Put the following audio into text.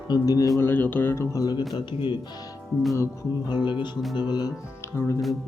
কারণ দিনের বেলা যতটা ভালো লাগে তার থেকে খুবই ভালো লাগে সন্ধ্যাবেলা, কারণ এখানে।